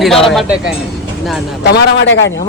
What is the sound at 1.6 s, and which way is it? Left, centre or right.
Speech, left.